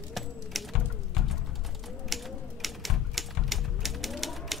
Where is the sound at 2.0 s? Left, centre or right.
Centre.